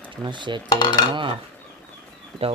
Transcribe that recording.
Nó sẽ chế nó.